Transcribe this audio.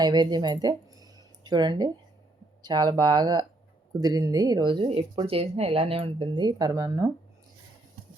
నైవేద్యం అయితే చూడండి చాలా బాగా కుదిరింది ఈరోజు. ఎప్పుడు చేసినా ఇలానే ఉంటుంది పరమాన్నం.